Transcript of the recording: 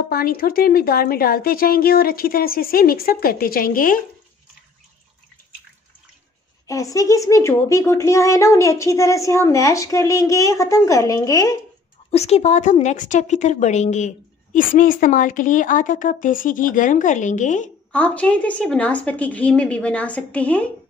पानी थोड़ी थोड़ी मिकदार में डालते जाएंगे और अच्छी तरह से इसे मिक्सअप करते जाएंगे। ऐसे कि इसमें जो भी गुठलियां हैं ना, उन्हें अच्छी तरह से हम मैश कर लेंगे, ख़त्म कर लेंगे। उसके बाद हम नेक्स्ट स्टेप की तरफ बढ़ेंगे। इसमें इस्तेमाल के लिए आधा कप देसी घी गर्म कर लेंगे। आप चाहें तो इसे बनास्पति घी में भी बना सकते हैं।